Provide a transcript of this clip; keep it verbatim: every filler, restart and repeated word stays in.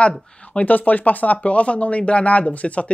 Ou então você pode passar na prova e não lembrar nada, você só